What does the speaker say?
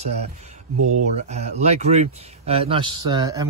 more legroom. Nice M.